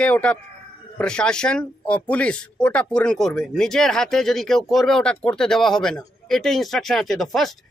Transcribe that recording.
ওটা প্রশাসন ও পুলিশ ওটা পূরণ করবে, নিজের হাতে যদি কেউ করবে ওটা করতে দেওয়া হবে না, এটাই ইনস্ট্রাকশন আছে। The first.